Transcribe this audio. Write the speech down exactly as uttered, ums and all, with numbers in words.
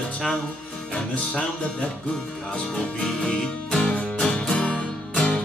Town and the sound of that good gospel beat.